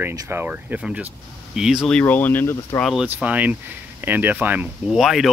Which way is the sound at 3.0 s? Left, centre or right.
Right.